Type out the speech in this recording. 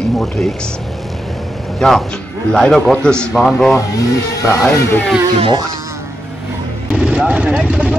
eMoto X. Ja, leider Gottes waren wir nicht bei allen wirklich gemocht.